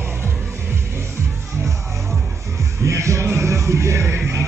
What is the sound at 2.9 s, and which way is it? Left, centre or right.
Music, right.